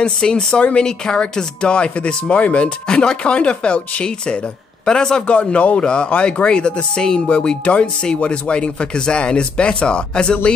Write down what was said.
And seen so many characters die for this moment, and I kinda felt cheated. But as I've gotten older, I agree that the scene where we don't see what is waiting for Kazan is better, as it leaves